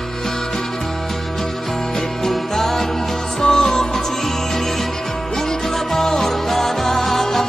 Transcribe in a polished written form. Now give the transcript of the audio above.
E puntandu u so fucili contra a porta da